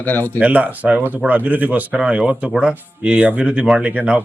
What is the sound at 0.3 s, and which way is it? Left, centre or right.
Speech, right.